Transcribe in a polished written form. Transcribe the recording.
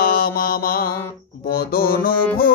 মামা বদন।